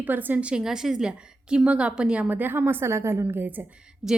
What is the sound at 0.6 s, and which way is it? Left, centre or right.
A woman's voice, centre.